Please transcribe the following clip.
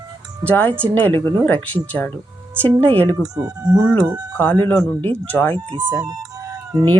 Joy చిన్న ఎలుగును రక్షించాడు. చిన్న ఎలుగుకు ముళ్ళు కాలులో నుండి జాయ్ తీశాడు.